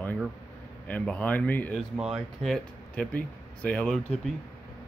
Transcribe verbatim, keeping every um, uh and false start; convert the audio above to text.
Langer, and behind me is my cat, Tippy. Say hello, Tippy.